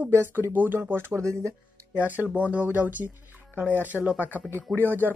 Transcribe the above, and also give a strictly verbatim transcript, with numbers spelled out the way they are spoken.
ବେସ୍ କରି ବହୁତ ଜଣ ପୋଷ୍ଟ କରିଦେଇଛନ୍ତି ଯେ ଏୟାରସେଲ୍ ବନ୍ଦ ହେବାକୁ ଯାଉଛି, କାରଣ ଏୟାରସେଲ୍ର ପାଖାପାଖି କୋଡ଼ିଏ ହଜାର।